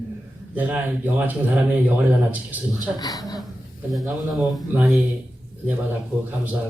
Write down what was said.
내가 영화 찍은 사람이 영화를 하나 찍혔어 진짜. 근데 너무너무 많이 은혜 받았고 감사하고.